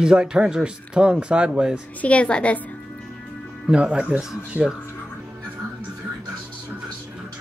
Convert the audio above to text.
She like turns her tongue sideways. She goes like this. No, like this. She goes.